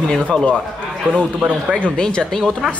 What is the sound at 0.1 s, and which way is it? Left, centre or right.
Speech, centre.